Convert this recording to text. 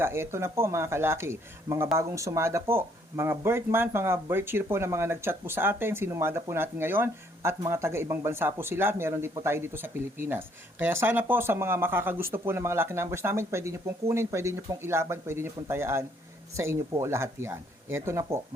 Ito na po mga kalaki, mga bagong sumada po, mga birth month, mga birth year po na mga nagchat po sa atin, sinumada po natin ngayon at mga taga ibang bansa po sila at meron din po tayo dito sa Pilipinas. Kaya sana po sa mga makakagusto po ng mga lucky numbers namin, pwede nyo pong kunin, pwede nyo pong ilaban, pwede nyo pong tayaan, sa inyo po lahat yan. Ito na po.